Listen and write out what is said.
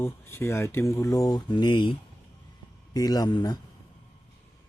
সেই আইটেমগুলো নেই, পেলাম না।